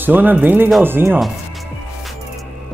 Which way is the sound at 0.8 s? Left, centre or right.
Right.